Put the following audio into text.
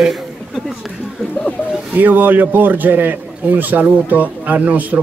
Io voglio porgere un saluto al nostro